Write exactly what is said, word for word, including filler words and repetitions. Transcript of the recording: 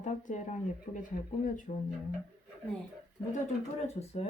바닥재랑 예쁘게 잘 꾸며주었네요. 네. 물도 좀 뿌려줬어요?